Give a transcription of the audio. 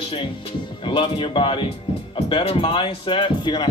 And loving your body, a better mindset. You're gonna